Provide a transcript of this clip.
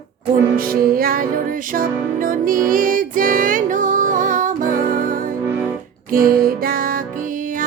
কোন সে আলোর স্বপ্ন নিয়ে যেন আমায় কে ডাকে।